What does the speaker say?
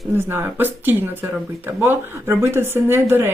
Не знаю, постійно це робити, або робити це недоречно.